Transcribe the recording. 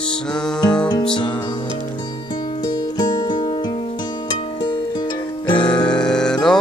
Sometime. And